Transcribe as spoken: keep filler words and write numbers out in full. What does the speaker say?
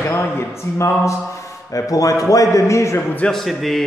Grand, il est immense. Euh, pour un trois et demi, je vais vous dire, c'est des